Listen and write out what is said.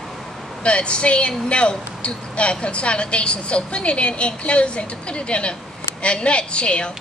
But saying no to consolidation. So putting it in closing, to put it in a nutshell,